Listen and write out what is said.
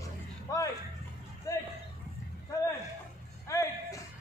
5, 6, 7, 8.